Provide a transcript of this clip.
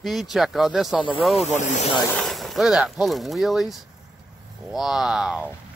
Speed check on this on the road one of these nights. Look at that, pulling wheelies. Wow.